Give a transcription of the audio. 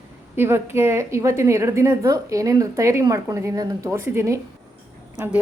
ಇವತ್ತಿನ 2 ದಿನದ್ದು ಏನೇನು ತಯಾರಿ ಮಾಡ್ಕೊಂಡಿದ್ದೀನಿ ಅದನ್ನು ತೋರಿಸಿದ್ದೀನಿ.